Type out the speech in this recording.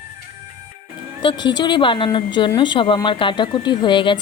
তো খিচুড়ি বানানোর জন্য সব আমার কাটাকুটি হয়ে গেছে।